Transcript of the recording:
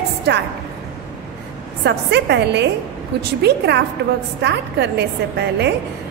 Start. सबसे पहले कुछ भी craft work start करने से पहले।